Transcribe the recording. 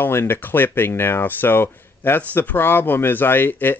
Into clipping now. So that's the problem, is